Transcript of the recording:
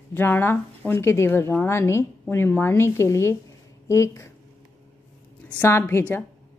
राणा, उनके देवर राणा ने उन्हें मारने के लिए एक सांप भेजा।